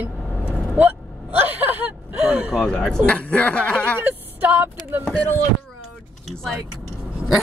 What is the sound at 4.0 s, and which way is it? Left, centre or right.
Speech, right.